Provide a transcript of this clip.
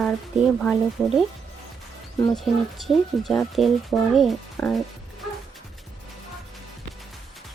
Surf দিয়ে ভালো করে মুছে নিচ্ছি, যা তেল পড়ে আর।